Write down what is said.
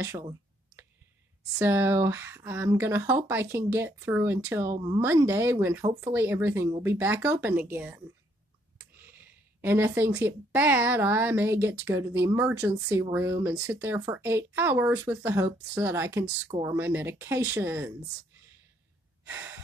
So I'm going to hope I can get through until Monday, when hopefully everything will be back open again. And if things get bad, I may get to go to the emergency room and sit there for 8 hours with the hopes that I can score my medications.